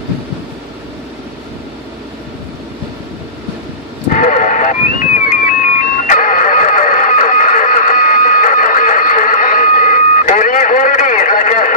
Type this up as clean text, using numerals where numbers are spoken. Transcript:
It is what it is, like I